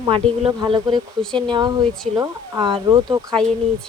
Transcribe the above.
মাটিগুলো ভালো করে খুশে নেওয়া হয়েছিল আর রোদও খাইয়ে নিয়েছি।